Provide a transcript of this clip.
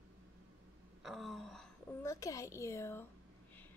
Oh, look at you.